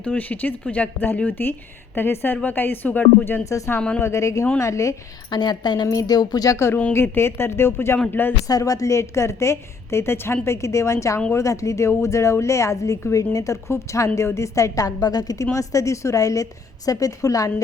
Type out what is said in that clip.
तुळशीचीच पूजा झाली होती. तर हे सर्व काही सुगड पूजनचं सामान वगैरे घेऊन आले आणि आता आहे ना मी देवपूजा करून घेते. तर देवपूजा म्हटलं सर्वात लेट करते. तर इथं छानपैकी देवांची आंघोळ घातली, देव उजळवले आज लिक्विडने, तर खूप छान देव दिसत आहेत. टाक बघा किती मस्त दिसू राहिलेत. सफेद फुलं आणले.